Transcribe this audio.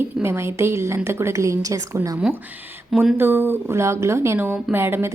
మేమైతే ఇల్లంతా కూడా క్లీన్ చేసుకున్నాము. ముందు వ్లాగ్లో నేను మేడ మీద.